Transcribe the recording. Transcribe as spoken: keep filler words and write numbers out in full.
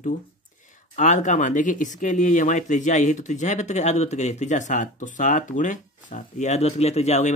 To are का मान देखिए इसके लिए ये हमारी त्रिज्या, यही तो त्रिज्या है वृत्त के, अर्धवृत्त के लिए त्रिज्या सात, तो सात गुणे सात, ये अर्धवृत्त के लिए त्रिज्या हो गई।